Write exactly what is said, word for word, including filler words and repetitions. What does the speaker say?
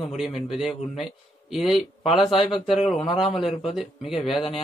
முடியும் என்பதே உண்மை. இதை பல சாய் பக்தர்கள் உணராமல் இருப்பது மிக வேதனையான.